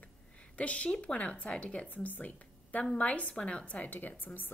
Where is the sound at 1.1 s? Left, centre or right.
Left.